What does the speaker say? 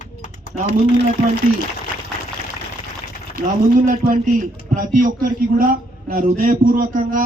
నా ముందున్నటువంటి ప్రతి ఒక్కరికి కూడా నా హృదయపూర్వకంగా.